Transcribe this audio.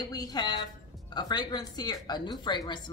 We have a fragrance here, a new fragrance.